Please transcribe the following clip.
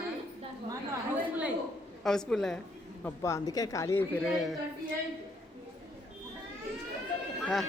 Housefull. అబ్బా, అందుకే ఖాళీ అయిపోయారు.